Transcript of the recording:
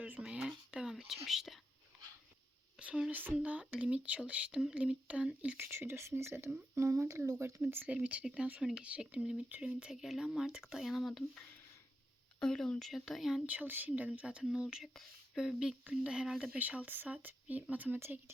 Çözmeye devam edeceğim işte. Sonrasında limit çalıştım. Limitten ilk 3 videosunu izledim. Normalde logaritma dizileri bitirdikten sonra geçecektim limit, türev, integrali ama artık dayanamadım. Öyle olunca da yani çalışayım dedim, zaten ne olacak. Böyle bir günde herhalde 5-6 saat bir matematiğe gideceğim.